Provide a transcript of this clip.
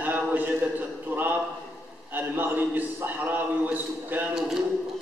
وجدت التراب المغربي الصحراوي وسكانه.